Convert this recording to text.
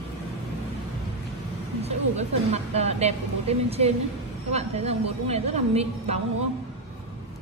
Mình sẽ ủ cái phần mặt đẹp của bột lên bên trên nhé. Các bạn thấy rằng bột lúc này rất là mịn bóng đúng không?